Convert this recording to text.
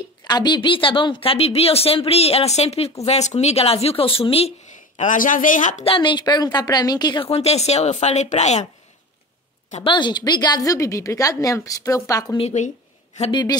A Bibi, tá bom? Que a Bibi, ela sempre conversa comigo, ela viu que eu sumi. Ela já veio rapidamente perguntar pra mim o que que aconteceu, eu falei pra ela. Tá bom, gente? Obrigado, viu, Bibi? Obrigado mesmo por se preocupar comigo aí. A Bibi.